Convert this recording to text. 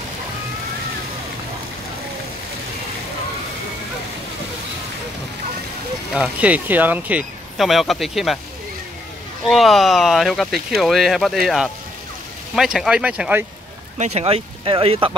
Khi, khi, akan khi. Hiau mai hiau ka ti khi mai. Wah, hiau ka ti khi oi, hebat eh. Mai cheng ai, mai cheng ai. Mai cheng ai, ai tak.